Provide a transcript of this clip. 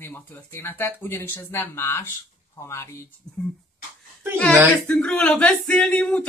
A történetet, ugyanis ez nem más, ha már így Tényleg? Elkezdtünk róla beszélni,